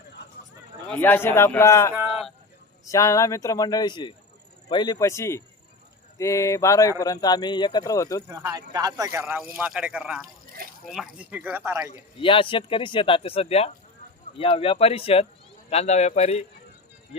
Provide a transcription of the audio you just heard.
या शेत आपला शाळा मित्र मंडळीशी पहिली पशी ते 12वी पर्यंत आम्ही एकत्र होतो. आता करा उमाकडे करा उमाजी. या शेतकरी शेत आता सध्या या व्यापारी शेत, कांदा व्यापारी.